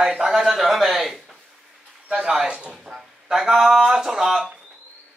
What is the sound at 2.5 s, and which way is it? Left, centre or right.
Speech, right.